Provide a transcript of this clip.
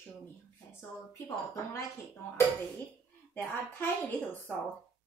Cumin. Okay, so people don't like it, don't add it. They add tiny little salt.